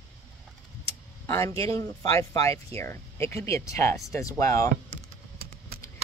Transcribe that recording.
I'm getting 5-5 here. It could be a test as well.